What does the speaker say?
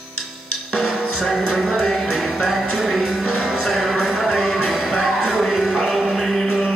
Santa, bring my baby back to me. Santa, bring my baby back to me. I don't mean.